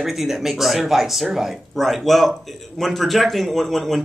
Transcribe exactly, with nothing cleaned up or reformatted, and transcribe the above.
Everything that makes Right. Servite Servite. Right. Well, when projecting, when, when, when